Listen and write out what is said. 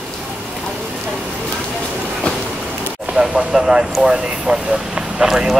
That's 1794 in the East Windsor. Number 11.